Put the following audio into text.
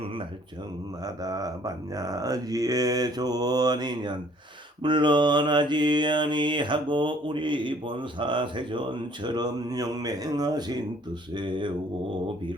날적마다 반야지에 좋은 인연 물러나지 아니하고 우리 본사 세존처럼 용맹하신 뜻 세우고.